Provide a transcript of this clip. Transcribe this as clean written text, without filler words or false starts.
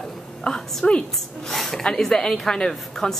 Oh, sweet. And is there any kind of